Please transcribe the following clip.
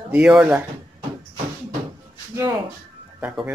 Di hola. No. ¿Estás comiendo?